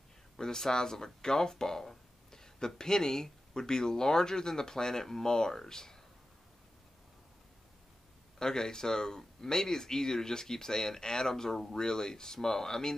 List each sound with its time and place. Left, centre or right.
0.4 s speech: centre
8.4 s speech: left